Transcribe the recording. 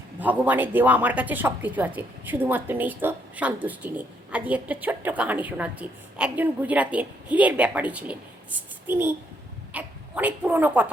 ভগবানের দেওয়া আমার কাছে সব কিছু আছে, শুধুমাত্র নেই তো সন্তুষ্টি নেই। আজকে একটা ছোট্ট কাহানি শোনাচ্ছি। একজন গুজরাতের হীরের ব্যাপারী ছিলেন। তিনি এক অনেক পুরনো কথা।